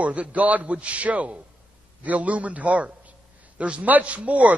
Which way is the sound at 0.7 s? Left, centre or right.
Right.